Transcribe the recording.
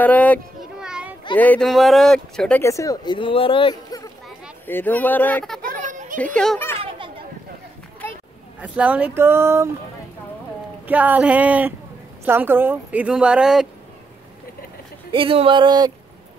मुबारक, ये ईद मुबारक। छोटे कैसे हो? ईद मुबारक, ईद मुबारक। ठीक हो? अस्सलाम वालेकुम, क्या हाल है? सलाम करो। ईद मुबारक, ईद मुबारक।